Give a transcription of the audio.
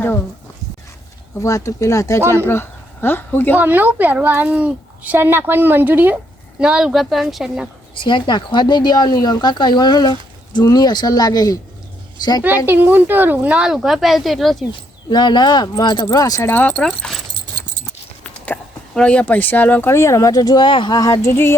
જો હવે આ તો પેલા હતા એટલે આપણે, હા, હું કેવું? અમને હું પહેરવાનું શર્ટ નાખવાની મંજૂરી હે? ન લુગડા પહેરવાનું શર્ટ નાખ. સેટ નાખવા જ નહીં દેવાનું યંકા કઈ હોય ને જૂની અસર લાગે છે સેટ. પેલા ટીંગુન તો નવા લુગડા પહેર્યું તો એટલો થયું. ના ના, મારે તો આ સાઈડ આવો. આપણે અહીંયા પૈસા આલવા કરી યાર. અમારે તો જો હા હા જોજો.